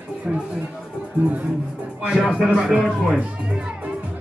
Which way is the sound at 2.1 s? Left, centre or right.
Centre.